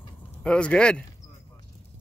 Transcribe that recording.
That was good.